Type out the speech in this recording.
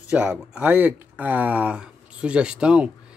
De água. Aí a sugestão